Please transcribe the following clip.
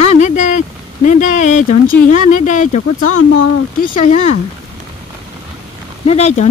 Neb de cov ntsis thiab neb de cov kua txob mos kib xyaw thiab. Neb de cov.